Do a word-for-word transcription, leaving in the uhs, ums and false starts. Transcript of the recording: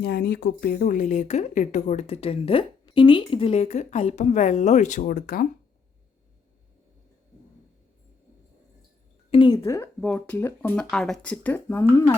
ഞാൻ ഈ കുപ്പിയുടെ ഉള്ളിലേക്ക് ഇട്ട് കൊടുത്തിട്ടുണ്ട്. ഇനി ഇതിലേക്ക് അല്പം വെള്ളം ഒഴിച്ചു കൊടുക്കാം. ഇനി ഇത് ബോട്ടിൽ ഒന്ന് അടച്ചിട്ട് നന്നായി.